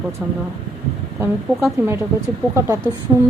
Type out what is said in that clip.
পছন্দ হয়। তো আমি পোকা থিমে এটা করেছি। পোকাটা এত সুন্দর।